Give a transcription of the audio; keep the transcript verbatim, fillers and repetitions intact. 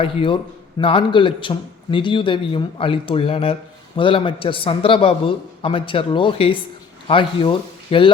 ஆகியோர் நான்கு லட்சம் நிதியுதவியும் அளித்துள்ளனர். முதலமைச்சர் சந்திரபாபு, அமைச்சர் லோகேஷ் ஆகியோர் எல்லா.